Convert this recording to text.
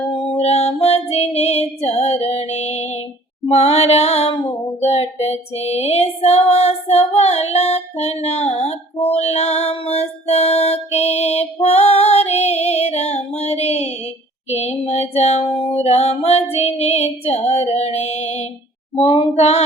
રામજીને ચરણે? મારા મુગટ છે 1.25 લાખના, ખોલા મસ્તકે ફરે રામ રે, કેમ જાઉં રામજીને ચરણે? મોંઘા.